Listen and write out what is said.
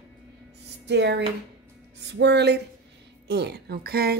Stir it, swirl it in, okay?